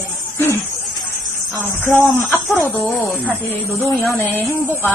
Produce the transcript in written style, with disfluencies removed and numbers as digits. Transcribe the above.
그럼 앞으로도 사실 노동위원회 행보가